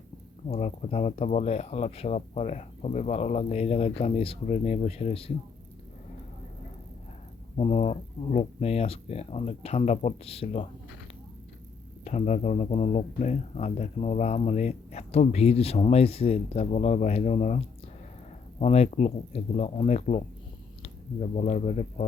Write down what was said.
ওরা কথাবার্তা বলে, আলাপ সালাপ করে, খুবই ভালো লাগে। এই জায়গায় আমি স্কুটি নিয়ে বসে রয়েছি, কোনো লোক নেই আজকে, অনেক ঠান্ডা পড়তেছিল, ঠান্ডার কারণে কোনো লোক নেই। আর দেখেন ওরা মানে এত ভিড় জমাইছে যা বলার বাইরে। ওনারা অনেক লোক, এগুলো অনেক লোক যা বলার বাইরে।